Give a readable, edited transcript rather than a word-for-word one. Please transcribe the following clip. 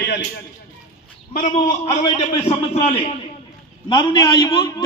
మనము 60-70 సంవత్సరాలే నరుని ఆయువు.